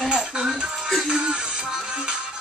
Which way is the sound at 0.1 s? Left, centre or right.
Centre.